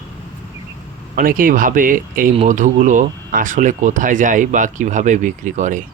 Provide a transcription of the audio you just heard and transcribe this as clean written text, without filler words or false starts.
অনেকেই ভাবে এই মধুগুলো আসলে কোথায় যায় বা কিভাবে বিক্রি করে।